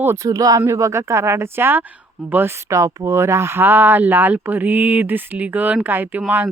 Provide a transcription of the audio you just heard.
पोचलो आम्ही बघा कराडच्या बस स्टॉपवर. हा लाल परी दिसली गण काय ते.